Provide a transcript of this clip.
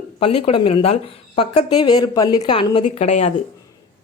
பள்ளிக்கூடம் இருந்தால் பக்கத்தே வேறு பள்ளிக்கு அனுமதி கிடையாது.